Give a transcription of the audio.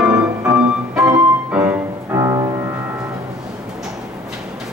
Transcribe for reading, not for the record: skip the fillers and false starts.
(no speech)